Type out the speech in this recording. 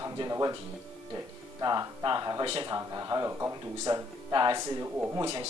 空间的问题，对，那当然还会现场可能还有工读生，大概是我目前。